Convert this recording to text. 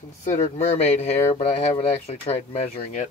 Considered mermaid hair, but I haven't actually tried measuring it.